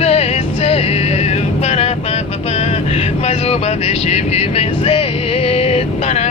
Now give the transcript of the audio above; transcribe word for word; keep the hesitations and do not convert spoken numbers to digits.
Venceu, para, pa, pa, pa. Mais uma vez tive vencer. Para.